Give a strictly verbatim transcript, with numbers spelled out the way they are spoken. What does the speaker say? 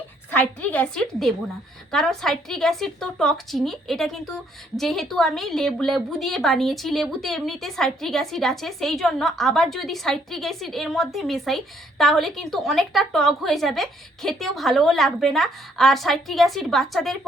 Citric acid দেবো না, কারণ সাইট্রিক অ্যাসিড তো টক চিনি। এটা কিন্তু যেহেতু আমি লেবু লেবু দিয়ে বানিয়েছি, লেবুতে এমনিতে সাইট্রিক অ্যাসিড আছে, সেই জন্য আবার যদি সাইট্রিক অ্যাসিড এর মধ্যে মেশাই তাহলে কিন্তু অনেকটা টক হয়ে যাবে, খেতেও ভালোও লাগবে না। আর সাইট্রিক অ্যাসিড বাচ্চাদের।